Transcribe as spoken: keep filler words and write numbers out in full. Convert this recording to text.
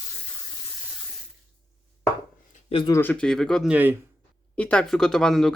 Jest dużo szybciej i wygodniej. I tak przygotowany.